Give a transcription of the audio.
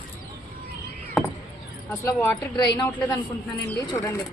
అసలు water drain అవ్వట్లేదు అనుకుంటున్నానండి. చూడండి.